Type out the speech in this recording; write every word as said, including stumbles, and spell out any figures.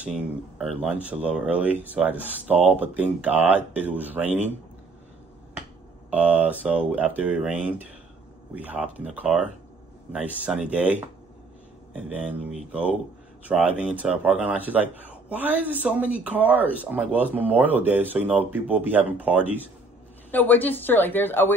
Our lunch a little early, so I had to stall, but thank God it was raining. Uh, so after it rained, we hopped in the car. Nice sunny day. And then we go driving into our parking lot. She's like, why is there so many cars? I'm like, well, it's Memorial Day, so, you know, people will be having parties. No, which is true. Like, there's always